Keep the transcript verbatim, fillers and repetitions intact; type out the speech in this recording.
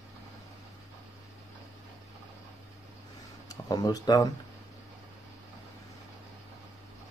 Almost done.